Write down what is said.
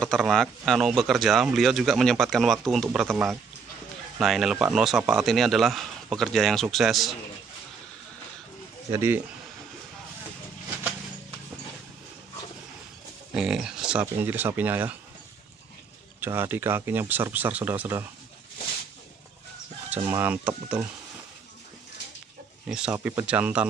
Beternak, bekerja, beliau juga menyempatkan waktu untuk beternak. Nah, ini Pak Nur Sapaat ini adalah pekerja yang sukses. Jadi nih sapi, ini sapinya ya. Jadi kakinya besar-besar saudara-saudara. Wah, mantap betul. Ini sapi pejantan.